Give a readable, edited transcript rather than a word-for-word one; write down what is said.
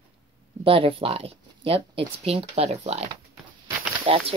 Butterfly. Yep, it's Pink Butterfly. That's her.